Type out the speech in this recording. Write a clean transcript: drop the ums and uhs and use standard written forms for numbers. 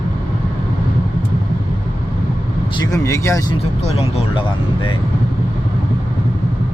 지금 얘기하신 속도 정도 올라가는데.